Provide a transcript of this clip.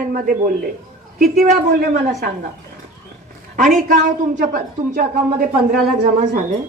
मध्ये बोलले, किती वेळा बोलले मला सांगा. आणि का हो तुमच्या अकाउंटमध्ये 15 लाख जमा झाले?